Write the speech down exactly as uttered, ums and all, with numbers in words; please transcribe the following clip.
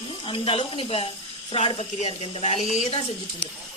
அந்த அளவுக்கு நீ இப்ப ஃப்ராட் பக்கிரியா இருக்க. இந்த வேலையே தான் செஞ்சுட்டு இருந்த.